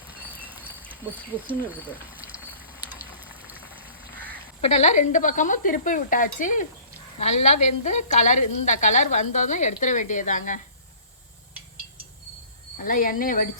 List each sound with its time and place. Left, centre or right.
0.2 s a sound: centre
2.9 s boiling: centre
4.6 s speech: centre
12.7 s speech: left